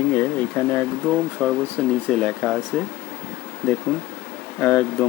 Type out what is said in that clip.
এর এখানে একদম সর্বোচ্চ নিচে লেখা আছে, দেখুন একদম।